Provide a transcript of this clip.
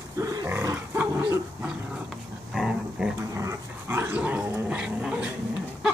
(no speech)